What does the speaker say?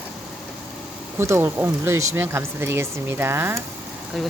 구독을 꼭 눌러주시면 감사드리겠습니다. 그리고